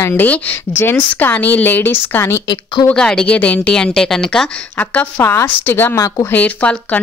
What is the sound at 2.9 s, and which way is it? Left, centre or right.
A woman's voice, centre.